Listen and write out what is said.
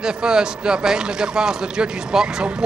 The first bend and go past the judges' box. A